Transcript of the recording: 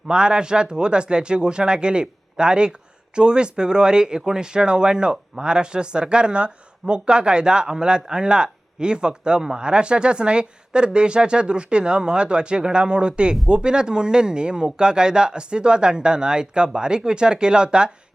महाराष्ट्रात होत असल्याची घोषणा केली. तारीख 24 फेब्रुवारी 1999. महाराष्ट्र सरकारनं मोक्का कायदा अंमलात आणला. ही फक्त महाराष्ट्राच्याच नाही तर देशाच्या दृष्टीनं महत्वाची घडामोड होती. गोपीनाथ मुंडेंनी मोक्का कायदा अस्तित्वात आणताना इतका बारीक विचार केला होता.